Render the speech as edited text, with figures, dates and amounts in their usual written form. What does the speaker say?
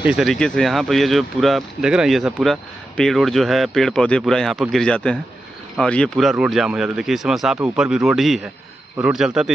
इस तरीके से यहाँ पर ये जो पूरा देख रहे हैं, ये सब पूरा पेड़ वेड़ जो है, पेड़ पौधे पूरा यहाँ पर गिर जाते हैं और ये पूरा रोड जाम हो जाता है। देखिए इस समय साफ है, ऊपर भी रोड ही है, रोड चलता है। तो।